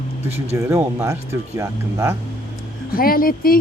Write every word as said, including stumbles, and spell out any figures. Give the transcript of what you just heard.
Düşünceleri onlar Türkiye hakkında. Hayal ettiği.